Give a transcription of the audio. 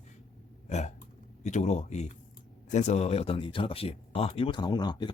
예, 이쪽으로 이 센서의 어떤 이 전압값이 아, 1V가 나오는구나 이렇게.